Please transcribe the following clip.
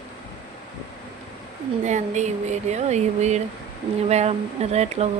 ఇదే అండి ఈ వీడియో. ఈ వీడియో రేట్లో.